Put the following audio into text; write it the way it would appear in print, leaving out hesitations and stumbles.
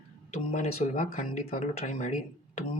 ತುಂಬಾ ಸುಲಭ, ಖಂಡಿತವಾಗ್ಲೂ ಟ್ರೈ ಮಾಡಿ. ತುಂಬ.